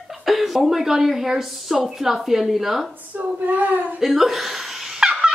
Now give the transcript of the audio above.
Oh my god, your hair is so fluffy, Alina. So bad. It looks.